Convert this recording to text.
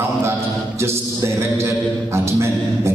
That just directed at men.